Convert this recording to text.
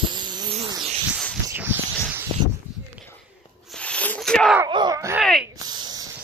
Oh, hey!